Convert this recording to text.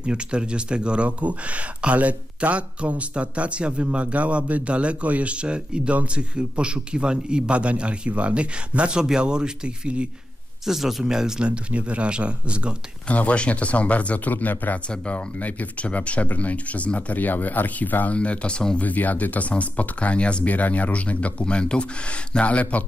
40 roku, ale ta konstatacja wymagałaby daleko jeszcze idących poszukiwań i badań archiwalnych, na co Białoruś w tej chwili ze zrozumiałych względów nie wyraża zgody. No właśnie, to są bardzo trudne prace, bo najpierw trzeba przebrnąć przez materiały archiwalne, to są wywiady, to są spotkania, zbierania różnych dokumentów, no ale